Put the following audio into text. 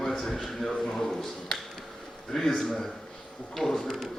Приймається рішення одноголосно. Різне. У кого з депутатів?